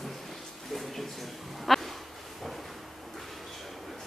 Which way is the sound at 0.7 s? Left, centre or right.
Centre.